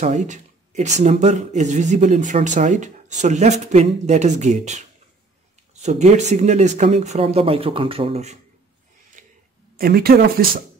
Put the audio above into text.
Side, its number is visible in front side, so left pin, that is gate. So gate signal is coming from the microcontroller. Emitter of this